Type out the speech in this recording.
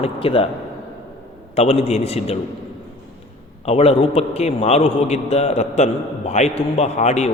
ಮಾಣಿಕ್ಯದ ತವನಿಧಿ ಎನಿಸಿದ್ದಳು. ಅವಳ ರೂಪಕ್ಕೆ ಮಾರು ಹೋಗಿದ್ದ ರತ್ತನ್ ಬಾಯ್ತುಂಬ ಹಾಡಿ.